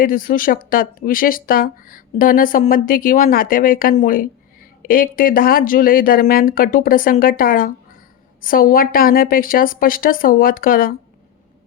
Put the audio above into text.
दिसू शकतात, विशेषतः धनसंबंधी किंवा नातेवाईकांमुळे. 1 ते 10 जुलै दरम्यान कटू प्रसंग टाळा. संवाद टाळण्यापेक्षा स्पष्ट संवाद करा.